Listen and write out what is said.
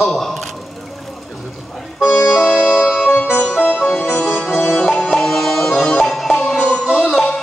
ಕುರುಕುಲ.